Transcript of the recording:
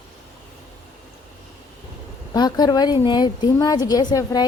ભાખરવડીને ધીમા જ ગેસે ફ્રાય.